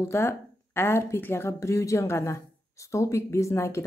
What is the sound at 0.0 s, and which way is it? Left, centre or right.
Speech, left.